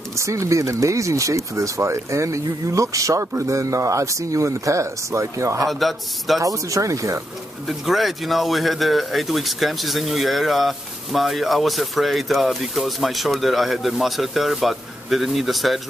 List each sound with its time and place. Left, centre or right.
0.3 s speech: right
5.7 s speech: centre
6.4 s speech: right
7.8 s speech: centre